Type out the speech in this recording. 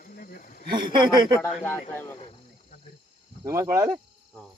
नमाज पडायला जायचं आहे मला. नमाज पडाले. हो.